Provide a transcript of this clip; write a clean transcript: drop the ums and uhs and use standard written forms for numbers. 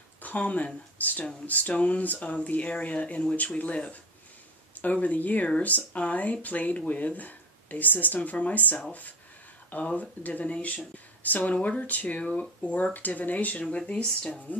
Common stones, stones of the area in which we live. Over the years, I played with a system for myself of divination. So in order to work divination with these stones,